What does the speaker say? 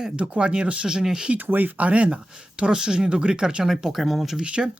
Dokładnie rozszerzenie Heatwave Arena. To rozszerzenie do gry karcianej Pokémon oczywiście.